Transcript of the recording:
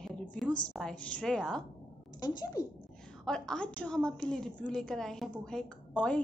हैं reviews by Shreya and Shubi. और आज जो हम आपके लिए रिव्यू लेकर आए हैं वो है एक ऑयल।